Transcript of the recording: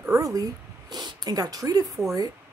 early and got treated for it.